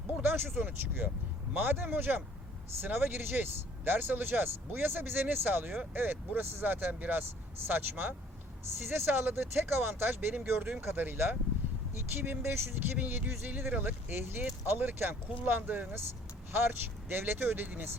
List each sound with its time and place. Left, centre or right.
0.2 s speech: right
13.0 s speech: right